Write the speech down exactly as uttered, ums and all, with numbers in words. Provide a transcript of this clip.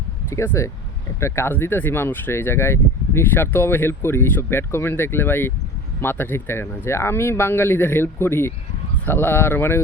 ঠিক আছে? একটা কাজ দিতেছি মানুষরে, এই জায়গায় নিঃস্বার্থভাবে হেল্প করি। এইসব ব্যাড কমেন্ট দেখলে ভাই মাথা ঠিক থাকে না যে আমি বাঙালিদের হেল্প করি, সালার মানে।